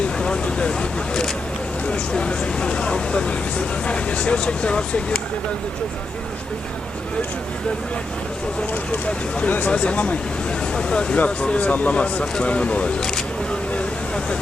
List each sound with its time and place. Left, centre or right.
0.2 s speech: centre
8.7 s speech: left